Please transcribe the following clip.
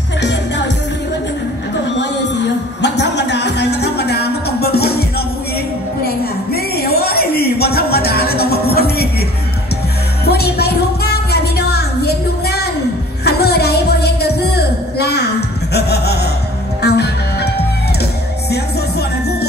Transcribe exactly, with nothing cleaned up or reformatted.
เต้นเดาอยู่ดีคนหนึ่งกลุ่มว่าอย่างสี มันธรรมดาไปมันธรรมดามันต้องเบิ่งคนนี้น้องผู้หญิง ผู้ใดค่ะ นี่โอ้ยนี่ว่าธรรมดาเลยต้องเบิ่งคนนี้ ผู้นี้ไปทุกงานค่ะพี่น้องเห็นทุกงานคันเมื่อใดบ่เห็นก็คือล่า เอา เสียงสวดๆให้ผู้